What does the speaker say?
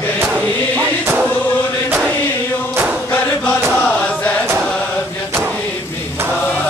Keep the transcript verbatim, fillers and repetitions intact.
गई, दूर नहीं हो करबला ज़ैनब यतीमी।